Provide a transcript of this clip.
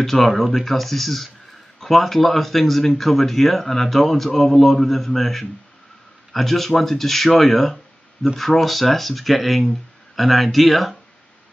Tutorial because this is quite a lot of things have been covered here and I don't want to overload with information. I just wanted to show you the process of getting an idea.